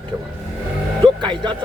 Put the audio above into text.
ठेवा. जो कायदा.